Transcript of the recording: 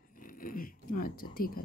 আচ্ছা, ঠিক আছে।